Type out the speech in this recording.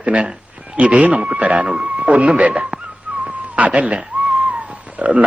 ഇതേ നമുക്ക് തരാനുള്ളൂ. ഒന്നും വേണ്ട. അതല്ല.